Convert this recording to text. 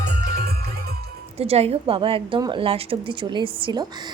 তো যাই হোক, বাবা একদম লাস্ট অবধি চলে এসেছিলো।